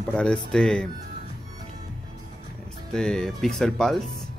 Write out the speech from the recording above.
Comprar este Pixel Pals.